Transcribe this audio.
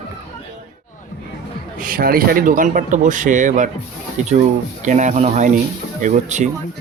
সারি সারি দোকানপাট তো বসছে, বাট কিছু কেনা এখনো হয়নি, এগোচ্ছি।